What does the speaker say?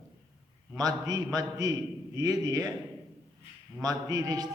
Maddi maddi diye diye maddileşti.